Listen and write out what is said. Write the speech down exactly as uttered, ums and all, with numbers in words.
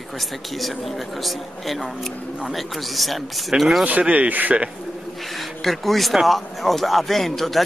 Questa chiesa vive così e non, non è così semplice. E non si riesce. Per cui sto avendo da